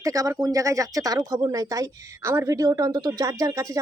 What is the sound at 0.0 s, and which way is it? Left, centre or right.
A woman's voice, right.